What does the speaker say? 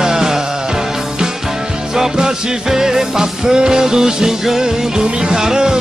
Só pra te ver passando, gingando, me encarando.